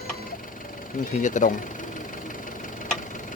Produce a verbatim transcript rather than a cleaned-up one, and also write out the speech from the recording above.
มันถึงจะตรง